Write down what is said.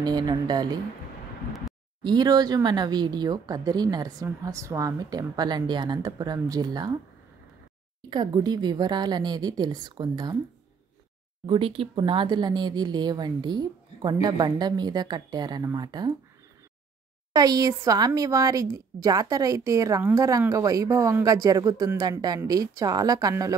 నేనుండాలి. ఈరోజు మన video Kadiri Narasimhaswamy temple అండి, అనంతపురం జిల్లా. ఇక గుడి వివరాలు అనేది తెలుసుకుందాం. గుడికి పునాదులు అనేది లేవండి, కొండ బండ మీద కట్టారనమాట. ఈ స్వామివారి జాతర అయితే రంగరంగ వైభవంగా జరుగుతుందంటండి. చాలా కన్నుల.